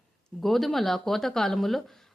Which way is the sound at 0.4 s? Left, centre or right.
Centre.